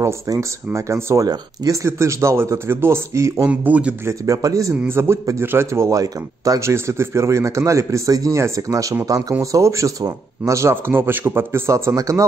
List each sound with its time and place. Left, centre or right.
0.3 s speech: right
1.2 s speech: right
1.9 s speech: right
3.4 s a man's voice: right
4.3 s speech: right
4.8 s speech: right
5.9 s speech: right
6.7 s speech: right
10.9 s speech: right
11.9 s speech: right